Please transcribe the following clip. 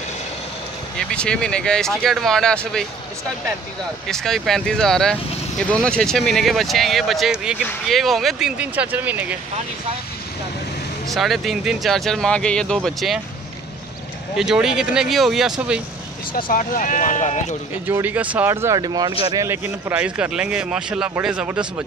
ये भी 6 महीने का है। इसकी क्या डिमांड है आसिफ भाई? इसका भी 35,000। इसका भी 35,000 है। ये दोनों 6-6 महीने के बच्चे हैं। ये बच्चे ये होंगे 3-3 4-4 महीने के। हाँ जी, 3.5 3-4 4 माह के ये दो बच्चे हैं। ये जोड़ी कितने की होगी आसिफ भाई? इसका 60,000 डिमांड कर रहे हैं जोड़ी। ये जोड़ी का 60,000 डिमांड कर रहे हैं, लेकिन प्राइस कर लेंगे। माशाल्लाह बड़े ज़बरदस्त।